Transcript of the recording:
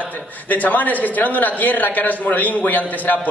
De chamanes gestionando una tierra que ahora es monolingüe y antes era.